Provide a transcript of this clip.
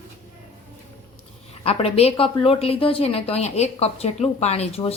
આપણે 2 કપ લોટ લીધો છે ને, તો અહીંયા 1 કપ જેટલું પાણી જોશે.